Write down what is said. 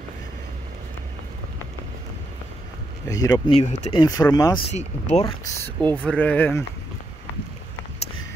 Hier opnieuw het informatiebord over.